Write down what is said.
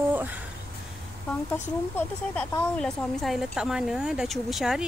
Pangkas rumput tu saya tak tahulah suami saya letak mana. Dah cuba cari.